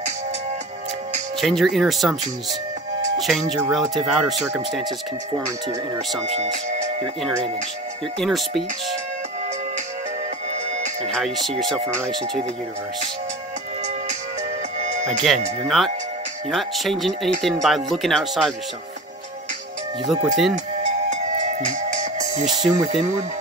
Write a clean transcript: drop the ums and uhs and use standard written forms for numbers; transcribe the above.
Change your inner assumptions. Change your relative outer circumstances conforming to your inner assumptions, your inner image, your inner speech, and how you see yourself in relation to the universe. Again, you're not changing anything by looking outside of yourself. You look within, you assume withinward.